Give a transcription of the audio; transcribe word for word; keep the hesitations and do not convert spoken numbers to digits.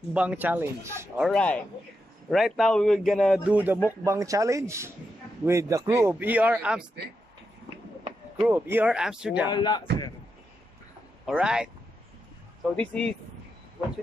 Mukbang challenge. All right. Right now we're gonna do the mukbang challenge with the crew of E R Amsterdam. Crew of E R Amsterdam. Wala, sir. All right. So this is what's your